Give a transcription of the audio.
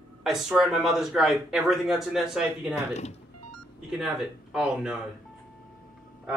I swear on my mother's grave, everything that's in that safe, you can have it. You can have it. Oh no.